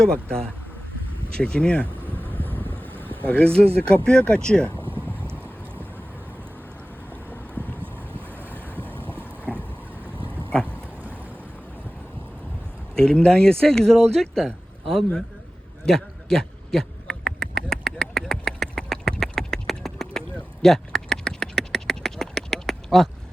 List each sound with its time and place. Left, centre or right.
0.0 s speech: centre
1.4 s speech: centre
2.3 s vehicle: left
3.2 s speech: left
8.4 s boat: right
9.1 s vehicle: right
13.0 s speech: centre
15.9 s a sound: centre